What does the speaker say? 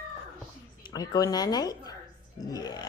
Are you going night-night? Yeah.